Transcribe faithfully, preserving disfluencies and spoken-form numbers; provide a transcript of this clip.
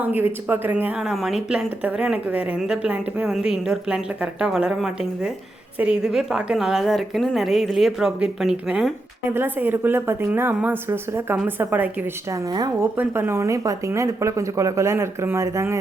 வாங்கி வச்சு பார்க்குறேங்க. ஆனால் மணி பிளான்ட் தவிர எனக்கு வேறு எந்த பிளான்ட்டுமே வந்து இன்டோர் பிளான்ட்டில் கரெக்டாக வளர மாட்டேங்குது. சரி, இதுவே பார்க்க நல்லா தான் இருக்குன்னு நிறைய இதுலேயே ப்ராபகேட் பண்ணிக்குவேன். இதெல்லாம் செய்யறதுக்குள்ளே பார்த்தீங்கன்னா அம்மா சுட சுட கம்பு சாப்பாடு ஆக்கி வச்சுட்டாங்க. ஓப்பன் பண்ண உடனே பார்த்தீங்கன்னா இது போல் கொஞ்சம் கொல கொலன்னு இருக்கிற மாதிரி தாங்க.